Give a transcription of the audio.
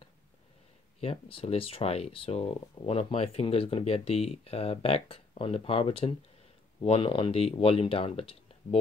Yeah, so let's try. So one of my fingers is going to be at the back on the power button, one on the volume down button.